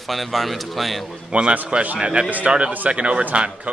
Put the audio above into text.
Fun environment to play in. One last question. At the start of the second overtime,